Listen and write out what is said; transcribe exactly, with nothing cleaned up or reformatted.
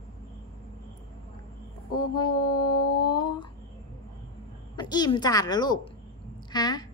โอ้โห มันอิ่มจัดแล้วลูก ฮะ